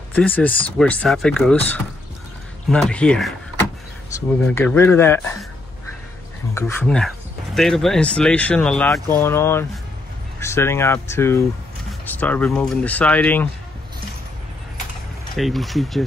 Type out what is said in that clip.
This is where soffit goes, not here. So we're gonna get rid of that and go from there. Date of installation, a lot going on. We're setting up to start removing the siding. ABC just